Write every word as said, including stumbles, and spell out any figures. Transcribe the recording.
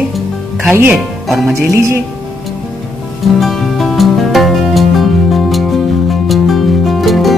खाइए और मजे लीजिए।